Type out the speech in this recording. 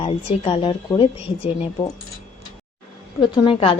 লালচে কালার করে ভেজে নেব। প্রথমে।